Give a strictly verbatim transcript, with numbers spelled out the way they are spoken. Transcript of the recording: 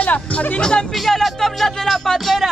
A ti no te han pillado las tablas de la patera.